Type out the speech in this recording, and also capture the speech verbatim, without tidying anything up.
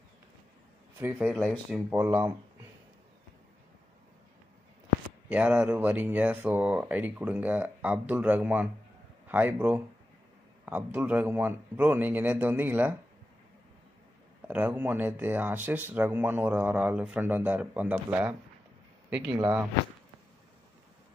Free fire live stream போடலாம். யார் யார் வரீங்க? ஸோ ஐடி கொடுங்க. Abdul Rahman, hi bro. Abdul Rahman bro, நீங்கள் நேற்று வந்தீங்களா? ரகுமான் நேற்று அஷிஷ் ரகுமான் ஒரு ஒரு ஆள் ஃப்ரெண்ட் வந்தார், வந்தாப்புல. இருக்கீங்களா?